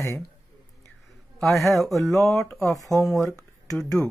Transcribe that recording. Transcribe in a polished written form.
आहे, I have a lot of homework to do.